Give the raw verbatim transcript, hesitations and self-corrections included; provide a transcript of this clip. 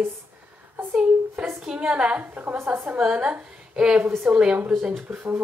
Assim, fresquinha, né? Pra começar a semana. É, vou ver se eu lembro, gente, por favor.